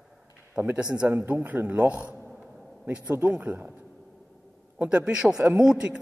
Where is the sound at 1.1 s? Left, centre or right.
Right.